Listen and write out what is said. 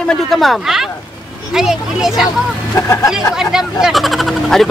Man jud ka, ma'am. Ha? Ay, dili sa ko. Dili ko andam yun. Adi.